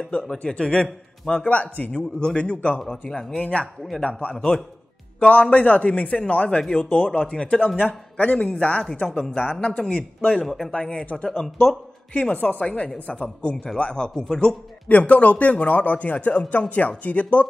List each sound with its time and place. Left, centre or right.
0.5 s a man's voice: left
1.3 s a man's voice: left
1.9 s a man's voice: left
3.1 s speech: centre
4.0 s a man's voice: left
9.0 s speech: centre
9.4 s a man's voice: left
10.4 s speech: centre
10.7 s a man's voice: left
12.1 s a man's voice: left
14.1 s speech: centre
14.9 s a man's voice: left